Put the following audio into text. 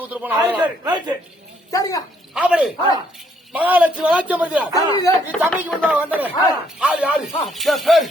சரிங்க. அப்படி மகாலட்சுமி வளாட்சியம் சபைக்கு முன்பாக வந்தனே. ஆள் யாரு? என் பேரு.